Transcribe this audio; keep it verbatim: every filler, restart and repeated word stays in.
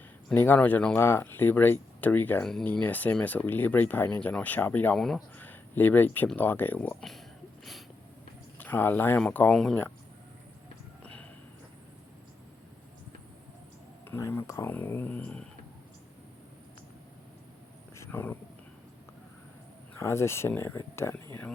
မနေ့ကတော့ကျွန်တော်ကလေး break တြိဂံနီးနဲ့ဆင်းမယ်ဆိုပြီးလေး break ဖိုင်နဲ့ကျွန်တော်ရှာပေးတာပေါ့နော်။လေး break ဖြစ်သွားခဲ့ဘူးပေါ့။ဟာ line ကမကောင်းခင်ဗျ။ line မကောင်းဘူး။ကျွန်တော်တို့ငါးဆယ့်ရှစ်နဲ့ပဲတက်နေတယ်။